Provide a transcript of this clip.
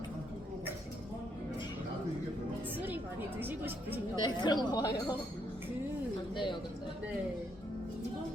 술이 많이 드시고 싶으신가 봐요. 네, 그런 거예요. 안 돼요, 근데. 네. 이번